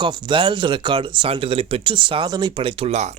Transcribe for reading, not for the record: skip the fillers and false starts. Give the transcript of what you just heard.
Of world record சான்றிதழை பெற்று சாதனை படைத்துள்ளார்.